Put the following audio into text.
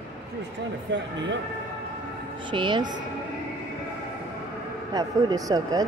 She was trying to fatten me up. She is. That food is so good.